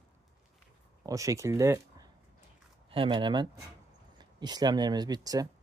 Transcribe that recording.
O şekilde hemen hemen işlemlerimiz bitti.